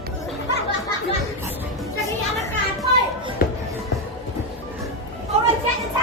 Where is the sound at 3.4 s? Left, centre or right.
Left.